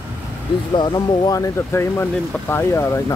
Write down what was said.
This is the number one entertainment in Pattaya right now.